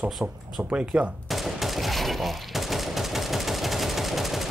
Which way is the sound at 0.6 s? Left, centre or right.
Right.